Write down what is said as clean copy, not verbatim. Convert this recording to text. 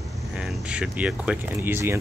And should be a quick and easy